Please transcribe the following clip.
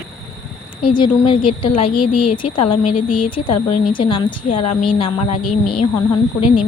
এই যে রুমের গেটটা লাগিয়ে দিয়েছি, তালা মেরে দিয়েছি, তারপরে নিচে নামছি। আর আমি নামার আগেই মেয়ে হন হন করে নেমে।